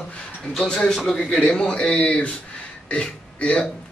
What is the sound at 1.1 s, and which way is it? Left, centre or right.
A man's voice, centre.